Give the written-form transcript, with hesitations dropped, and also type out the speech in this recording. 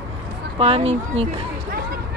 Памятник.